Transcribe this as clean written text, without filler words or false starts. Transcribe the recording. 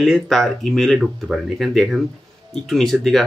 তার ইমেলে ঢুকতে পারেন। এখানে দেখেন একটু নিচের দিকে।